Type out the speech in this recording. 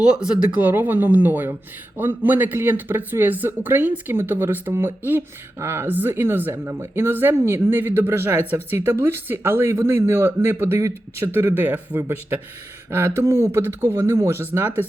Задекларовано мною. У мене клієнт працює з українськими товариствами і з іноземними. Іноземні не відображаються в цій табличці, але й вони не подають 4ДФ, вибачте. Тому податкова не може знати,